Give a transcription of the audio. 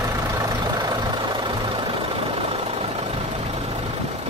(no speech)